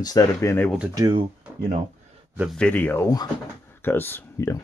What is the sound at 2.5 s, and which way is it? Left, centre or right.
Speech, centre.